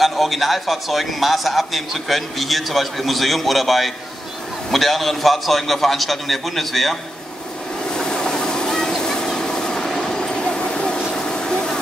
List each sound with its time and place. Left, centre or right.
0.0 s a man's voice: centre
7.9 s vehicle: centre